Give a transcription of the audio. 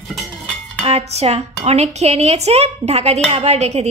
আচ্ছা, অনেক খেয়ে নিয়েছে, ঢাকা দিয়ে আবার রেখে।